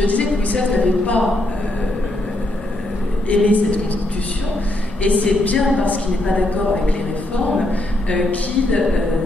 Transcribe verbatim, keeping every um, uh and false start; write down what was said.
Je disais que Louis seize n'avait pas euh, aimé cette constitution, et c'est bien parce qu'il n'est pas d'accord avec les réformes euh, qu'il euh,